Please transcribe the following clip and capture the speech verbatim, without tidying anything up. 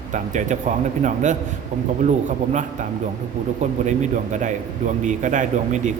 ตามใจเจ้าของเด้อพี่น้องเด้อผมก็บ่รู้ครับผมเนาะตามดวงทุกผู้ทุกคนผู้ใดมีดวงก็ได้ ดวงดีก็ได้ดวงไม่ดี